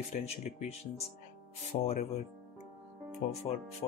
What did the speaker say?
Differential equations forever for